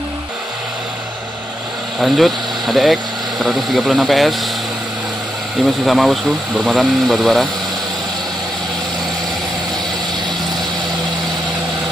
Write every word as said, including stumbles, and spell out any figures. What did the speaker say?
Lanjut H D X seratus tiga puluh enam P S. Ini masih sama bosku, bermuatan batubara.